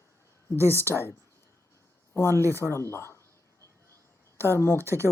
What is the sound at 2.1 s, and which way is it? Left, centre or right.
Speech, left.